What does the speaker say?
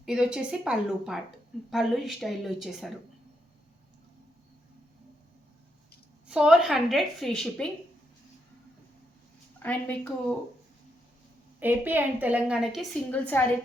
ఇది వచ్చేసి పళ్ళు పార్ట్. పళ్ళు ఈ స్టైల్లో ఇచ్చేసారు. 400 free shipping. And మీకు ఏపీ అండ్ తెలంగాణకి సింగిల్ శారీ.